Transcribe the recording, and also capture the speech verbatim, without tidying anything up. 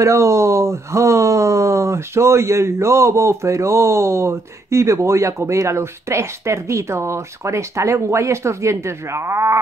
Feroz, ¡ah! Soy el lobo feroz y me voy a comer a los tres cerditos con esta lengua y estos dientes.